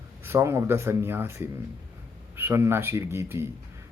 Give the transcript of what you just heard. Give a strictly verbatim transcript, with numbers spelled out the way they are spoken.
Song of the Sannyasin, সন্ন্যাসীর গীতি।